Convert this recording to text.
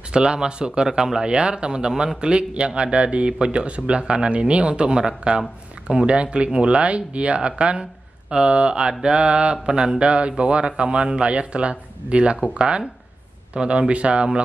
Setelah masuk ke rekam layar, teman-teman klik yang ada di pojok sebelah kanan ini untuk merekam. Kemudian klik mulai, dia akan ada penanda bahwa rekaman layar telah dilakukan. Teman-teman bisa